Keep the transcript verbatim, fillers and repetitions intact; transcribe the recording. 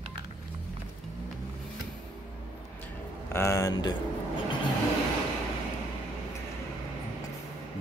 And